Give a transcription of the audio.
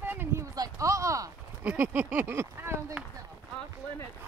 Him, and he was like, uh-uh. I don't think so. Off limits.